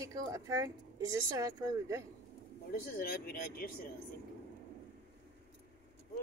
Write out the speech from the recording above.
Apparent, is this the right way we're going? Well, this is the road we rode yesterday, I think.